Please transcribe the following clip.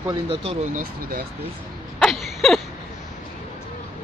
Colindătorul nostru de astăzi.